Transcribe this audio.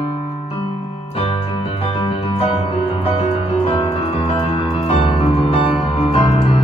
(no speech)